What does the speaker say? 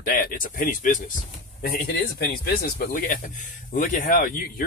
Dad, it's a penny's business. It is a penny's business, but look at how you're.